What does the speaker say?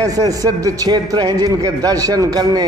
ऐसे सिद्ध क्षेत्र हैं जिनके दर्शन करने।